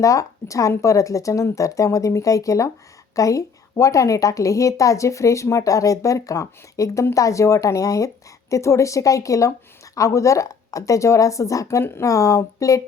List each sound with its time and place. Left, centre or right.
0.0 s a woman's voice: left